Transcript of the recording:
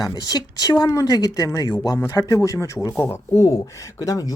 다음에 식치환 문제이기 때문에 요거 한번 살펴보시면 좋을 것 같고, 그 다음에.